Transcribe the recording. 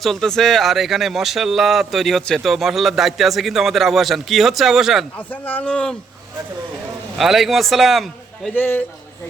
চলতেছে আর এখানে মশলা তৈরি হচ্ছে। তো মশলার দায়িত্বে আছে কিন্তু আমাদের আবু হাসান। কি হচ্ছে আবু হাসান? আলাইকুম আসসালাম। এই যে।